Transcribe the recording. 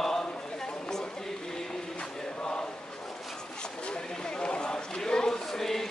Komórki.